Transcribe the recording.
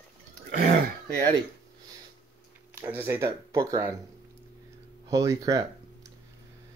Hey, Eddie. I just ate that pork rind. Holy crap.